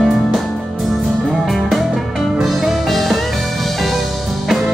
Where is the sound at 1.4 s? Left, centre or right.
Centre.